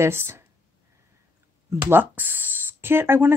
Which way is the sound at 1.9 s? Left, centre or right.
Right.